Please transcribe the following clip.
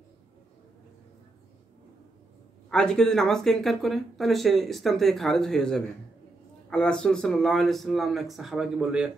আজ কেউ যদি নামাজকে ইনকার করে তাহলে সে ইসলাম থেকে খারেজ হয়ে যাবে। আল্লাহ রাসূল সাল্লাল্লাহু আলাইহি সাল্লাম এক সাহাবাকে বলে।